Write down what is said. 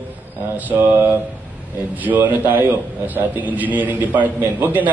So, medyo ano tayo sa ating engineering department. Huwag na.